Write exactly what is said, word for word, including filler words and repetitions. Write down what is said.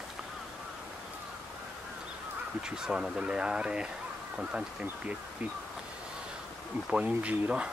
Qui ci sono delle aree con tanti tempietti un po' in giro.